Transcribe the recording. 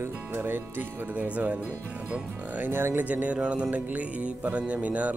Variety ഒരു ദിവസമായിരുന്നു. അപ്പം ഇനി ആരെങ്കിലും ചെന്നൈ വരുവാണെന്നുണ്ടെങ്കിൽ ഈ പറഞ്ഞ മിനാർ.